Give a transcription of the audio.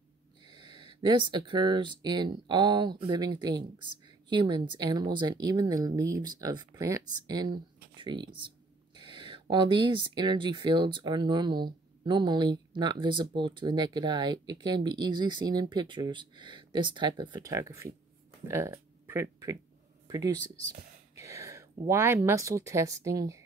This occurs in all living things, humans, animals, and even the leaves of plants and trees. While these energy fields are normally not visible to the naked eye, it can be easily seen in pictures this type of photography produces. Why muscle testing